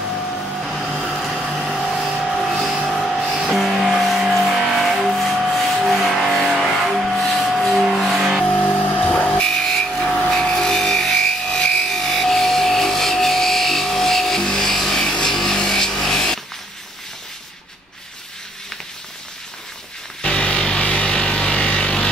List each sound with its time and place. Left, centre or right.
0.9 s vehicle: centre
1.7 s a sound: centre
2.1 s printer: centre
2.9 s vehicle: centre
8.7 s music: left
9.4 s a sound: centre
10.3 s music: centre
20.2 s music: centre